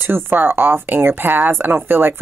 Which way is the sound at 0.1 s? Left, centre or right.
Right.